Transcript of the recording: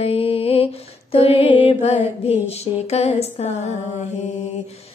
तुर्बत भी शिकस्ता है।